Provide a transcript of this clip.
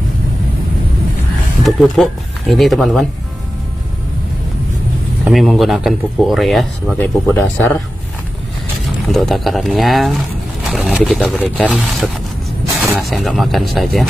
Untuk pupuk ini teman-teman, kami menggunakan pupuk urea sebagai pupuk dasar. Untuk takarannya kurang lebih kita berikan setengah sendok makan saja.